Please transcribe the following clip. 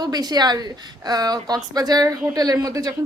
বেশি। আর কক্সবাজার হোটেলের মধ্যে যখন